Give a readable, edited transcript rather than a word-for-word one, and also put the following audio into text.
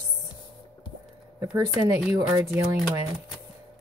The person that you are dealing with.